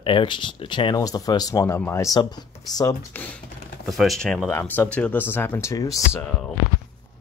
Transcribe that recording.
Eric's channel is the first one on my sub, the first channel that I'm sub to this has happened to, so.